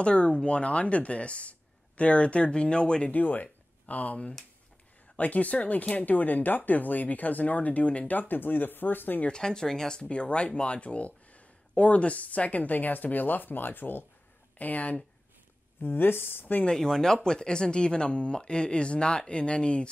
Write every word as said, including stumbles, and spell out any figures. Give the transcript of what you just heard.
One onto this, there there'd be no way to do it. Um, like, you certainly can't do it inductively, because in order to do it inductively, the first thing you're tensoring has to be a right module, or the second thing has to be a left module. And this thing that you end up with isn't even a, is not in any